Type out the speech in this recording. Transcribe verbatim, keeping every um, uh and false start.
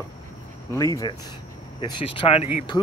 Leave it. If she's trying to eat poop,